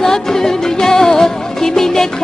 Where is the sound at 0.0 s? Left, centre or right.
Centre.